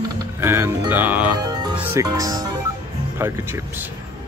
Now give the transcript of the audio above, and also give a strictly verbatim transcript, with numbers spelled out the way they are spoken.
And uh, six poker chips.